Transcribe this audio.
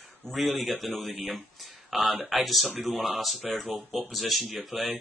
Really get to know the game. And I just simply don't want to ask the players, well, what position do you play?